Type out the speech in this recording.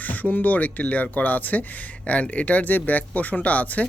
সুন্দর একটি লেয়ার করা আছে। অ্যান্ড এটার যে ব্যাক পোর্শনটা আছে।